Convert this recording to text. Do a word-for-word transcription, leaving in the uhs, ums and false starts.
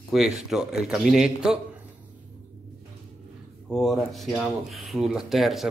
Questo è il caminetto. Ora siamo sulla terza.